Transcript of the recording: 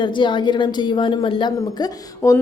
Energy ആഗിരണം ചെയ്യുവാനുമെല്ലാം നമുക്ക്.